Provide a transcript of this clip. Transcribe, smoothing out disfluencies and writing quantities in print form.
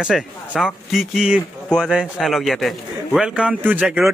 আছে, চাওক কি কি পোৱা যায়, চাই লওক ইয়াতে। Welcome to Jagiroad.